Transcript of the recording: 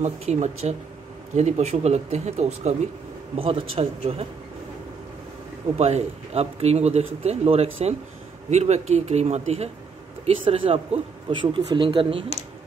मक्खी मच्छर यदि पशु को लगते हैं तो उसका भी बहुत अच्छा जो है उपाय है। आप क्रीम को देख सकते हैं, लोरेक्सेन वीरबैक की क्रीम आती है। तो इस तरह से आपको पशु की फिलिंग करनी है।